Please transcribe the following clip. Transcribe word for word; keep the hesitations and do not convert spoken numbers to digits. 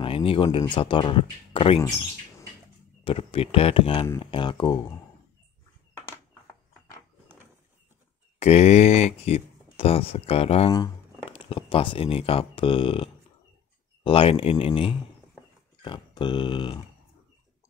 Nah, ini kondensator kering, berbeda dengan elko. Oke, kita sekarang lepas ini kabel line in ini, kabel.